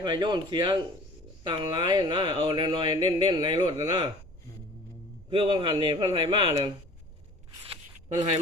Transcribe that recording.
ให้โยมเสีย ตังหลายนะ เอาน้อยๆ เน้นๆ ในรถนะ คือวังหันนี่เพิ่นให้มาเนี่ย เพิ่นให้